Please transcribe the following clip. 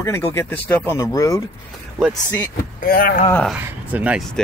We're gonna go get this stuff on the road. Let's see. It's a nice day.